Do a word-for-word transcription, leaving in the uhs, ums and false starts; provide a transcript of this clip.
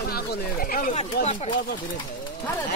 পাগল হয়ে যাবে। কদিন পর পর ধরে খায়।